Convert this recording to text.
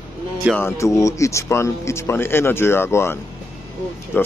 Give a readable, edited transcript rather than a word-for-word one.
Can't too itch pan the energy you go on. Okay. Just.